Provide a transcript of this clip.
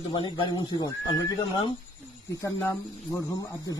মানিক, বাড়ি মুন্সিগঞ্জ। আপনার পিতার নাম? পিতার নাম মরহুম আব্দুল।